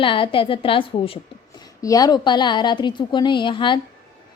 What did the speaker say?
त्याचा त्रास होऊ शकतो. या रोपाला रात्री चुकूनही हात.